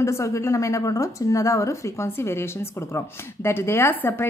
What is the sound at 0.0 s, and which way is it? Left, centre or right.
A woman's voice, left.